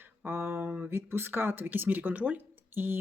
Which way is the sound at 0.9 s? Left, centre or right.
Right.